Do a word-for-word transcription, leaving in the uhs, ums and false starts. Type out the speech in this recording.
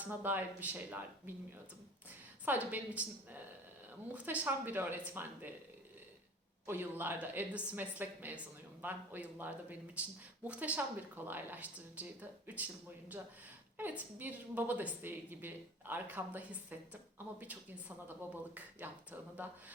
Dair bir şeyler bilmiyordum. Sadece benim için e, muhteşem bir öğretmendi o yıllarda. Endüstri meslek mezunuyum ben. O yıllarda benim için muhteşem bir kolaylaştırıcıydı. Üç yıl boyunca evet, bir baba desteği gibi arkamda hissettim. Ama birçok insana da babalık yaptığını da.